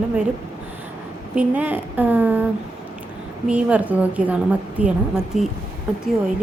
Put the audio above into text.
വരും. പിന്നെ മീൻ വറുത്ത് നോക്കിയതാണ്. മത്തിയാണ്. മത്തി ഓയിൽ.